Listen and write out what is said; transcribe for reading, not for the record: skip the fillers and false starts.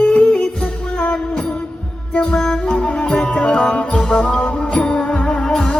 สักวัน จะมา จ้องมองหา